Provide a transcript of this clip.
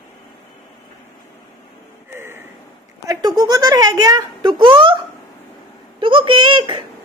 टुकू को तो रह गया। टुकू, टुकू केक।